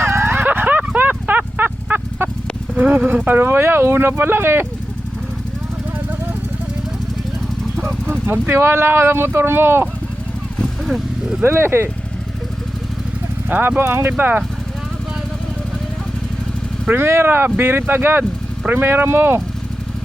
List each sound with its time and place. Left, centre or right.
0.0 s a sound: right
2.7 s speech: centre
8.0 s vehicle: right
8.5 s speech: right
10.6 s vehicle: centre
11.4 s speech: right
13.5 s speech: right
14.1 s speech: right
16.9 s speech: right